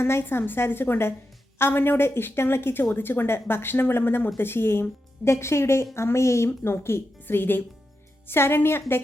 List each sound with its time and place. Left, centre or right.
0.0 s a woman's voice: left